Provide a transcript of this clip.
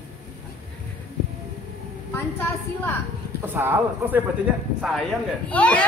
Pancasila. Oh, salah, kok saya bacanya sayang ya? Iya.